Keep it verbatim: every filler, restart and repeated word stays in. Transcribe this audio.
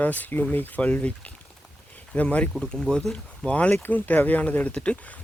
Humic, fulvic இந்த மாதிரி கொடுக்கும்போது வாழைக்கும் தேவையானதை எடுத்துகிட்டு.